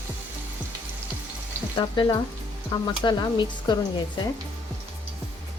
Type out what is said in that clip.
आता आपल्याला हा मसाला मिक्स करून घ्यायचा आहे.